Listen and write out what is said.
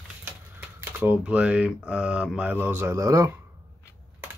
Coldplay, Mylo Xyloto.